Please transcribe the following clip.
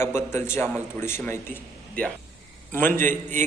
याबद्दलची आम्हाला थोडीशी माहिती द्या. म्हणजे.